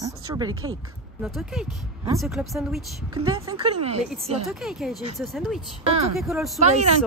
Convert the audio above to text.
Strawberry cake. Not a cake. It's a club sandwich. 근데 생크림에. It's not a cake, AJ. It's a sandwich. 어떻게 그럴 수가 빵이랑 있어?